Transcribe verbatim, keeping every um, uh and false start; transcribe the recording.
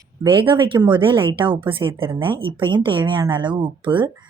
வேக வைக்கும் போதே லைட்டாக உப்பு சேர்த்துருந்தேன். இப்போயும் தேவையான அளவு உப்பு.